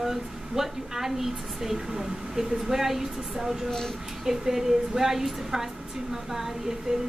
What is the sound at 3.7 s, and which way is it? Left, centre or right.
Speech, centre.